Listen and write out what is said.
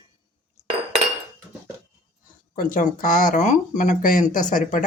కొంచెం కారం మనకు ఎంత సరిపడా.